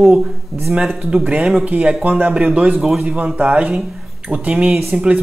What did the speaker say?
Desmérito do Grêmio, que é quando abriu 2 gols de vantagem, o time simplesmente